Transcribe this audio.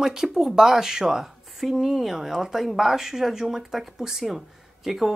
Aqui por baixo, ó, fininha, ó, ela tá embaixo já de uma que tá aqui por cima. O que que eu vou